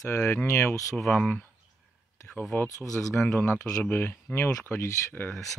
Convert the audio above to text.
Nie usuwam tych owoców ze względu na to, żeby nie uszkodzić